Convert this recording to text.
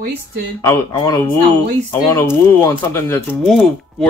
Wasted. I want to woo. I want to woo on something that's woo.